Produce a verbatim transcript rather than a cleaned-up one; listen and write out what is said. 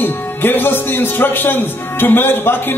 Gives us the instructions to merge back in.